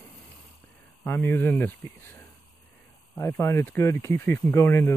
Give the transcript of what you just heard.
I'm using this piece. I find it's good. It keeps me from going into